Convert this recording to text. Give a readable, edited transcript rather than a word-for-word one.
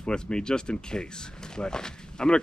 with me just in case. But I'm going to